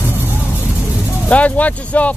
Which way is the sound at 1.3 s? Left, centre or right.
Left.